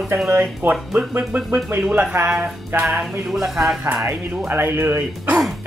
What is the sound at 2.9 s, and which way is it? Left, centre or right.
Speech, centre.